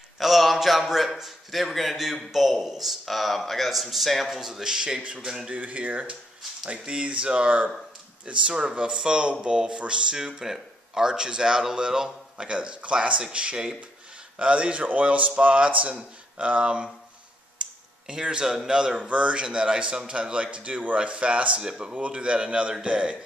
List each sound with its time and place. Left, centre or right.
0.2 s a sound: centre
1.1 s a man's voice: centre
4.4 s speech: centre
5.5 s speech: right
8.3 s speech: right
10.1 s speech: centre
12.4 s speech: right
14.4 s speech: right
14.9 s speech: right
17.6 s tick-tock: right
18.7 s speech: right
21.7 s speech: right